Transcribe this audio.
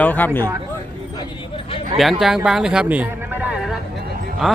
ยวครับนี่ แบนจางบางเลยครับนี่ ไม่ได้นะครับ